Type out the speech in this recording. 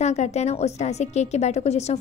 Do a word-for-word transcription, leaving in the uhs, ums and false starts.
करते हैं ना, उस तरह से केक के बैटर को जिस तरह।